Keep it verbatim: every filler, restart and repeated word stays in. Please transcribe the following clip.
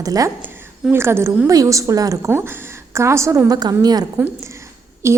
அதில் உங்களுக்கு அது ரொம்ப யூஸ்ஃபுல்லாக இருக்கும். காசும் ரொம்ப கம்மியாக இருக்கும்.